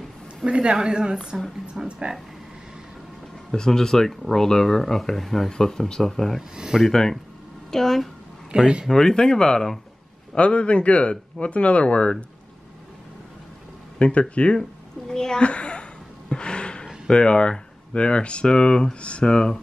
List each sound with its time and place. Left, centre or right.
0.5 s a woman's voice: right
3.5 s speech: centre
6.5 s speech: centre
6.9 s speech: centre
8.5 s a woman's voice: right
8.9 s speech: centre
13.9 s speech: left
14.6 s a sound: centre
15.4 s a sound: left
17.1 s speech: left